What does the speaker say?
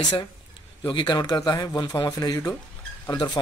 है जो कि कन्वर्ट करता है one form of energy to another form।